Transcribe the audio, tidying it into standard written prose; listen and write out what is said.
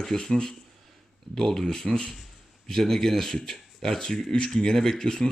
Bırakıyorsunuz, dolduruyorsunuz. Üzerine gene süt. Ertesi 3 gün gene bekliyorsunuz.